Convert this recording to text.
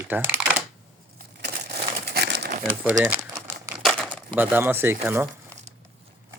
এটা। এরপরে বাদাম আছে এখানেও।